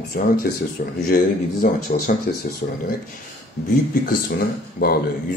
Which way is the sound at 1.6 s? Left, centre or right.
Left.